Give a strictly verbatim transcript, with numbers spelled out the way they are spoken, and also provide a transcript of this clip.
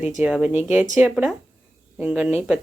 જેવા બની ગયા છે આપણા રીંગણની.